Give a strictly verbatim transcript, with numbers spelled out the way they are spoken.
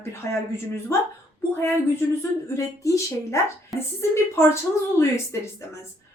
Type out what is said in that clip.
Bir hayal gücünüz var. Bu hayal gücünüzün ürettiği şeyler sizin bir parçanız oluyor ister istemez.